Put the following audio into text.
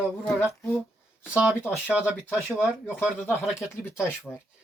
Vurarak bu sabit, aşağıda bir taşı var. Yukarıda da hareketli bir taş var.